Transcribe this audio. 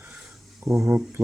Кого.